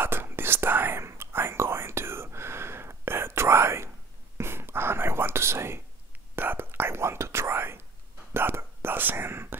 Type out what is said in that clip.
But this time I'm going to try, and I want to say that I want to try. That doesn't.